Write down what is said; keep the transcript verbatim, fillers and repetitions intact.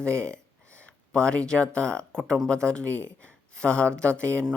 ಪಾರಿಜಾತ ಕುಟುಂಬದಲ್ಲಿ ಸೌಹಾರ್ದತೆಯನ್ನು.